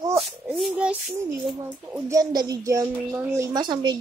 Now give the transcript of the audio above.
Ini guys, ini di rumahku hujan dari jam 5 sampai.